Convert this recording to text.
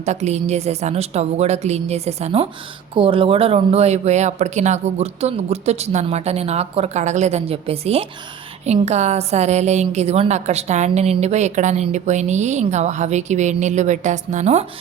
Clean చేసేసాను, stove కూడా clean చేసేసాను, కూరలు కూడా రెండు అయిపోయాయి. అప్పటికి నాకు గుర్తొచ్చిందనమాట నేను ఆకుకూర కడగలేదని చెప్పేసి. ఇంకా సరేలే, ఇంక ఇదిగోండి అక్కడ స్టాండ్ నిండిపోయి ఇక్కడ నిండిపోయినాయి. ఇంకా హవికి వేడి నీళ్ళు పెట్టేస్తున్నాను.